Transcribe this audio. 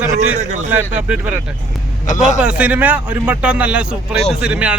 Update പറയട്ടെ. അപ്പൊ cinema ഒരു വട്ടം നല്ല സൂപ്പർ ഹിറ്റ് സിനിമയാണ്.